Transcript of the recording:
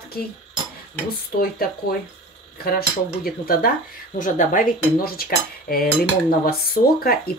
Густой такой. Хорошо будет. Но тогда нужно добавить немножечко лимонного сока и